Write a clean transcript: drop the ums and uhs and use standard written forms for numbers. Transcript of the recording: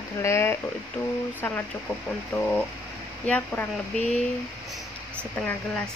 Jelek itu sangat cukup untuk ya kurang lebih setengah gelas.